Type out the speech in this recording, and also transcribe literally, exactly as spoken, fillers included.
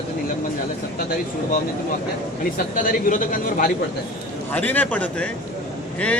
निलंबन झालं. सत्ताधारी सूडभावनेतून वागताय आणि सत्ताधारी विरोधकांवर भारी पडताय. भारी नाही पडत आहे हे.